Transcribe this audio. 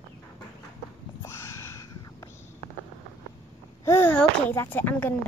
Okay, that's it. I'm going.